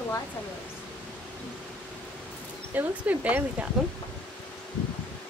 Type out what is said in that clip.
Lights on those. It looks a bit bare without them.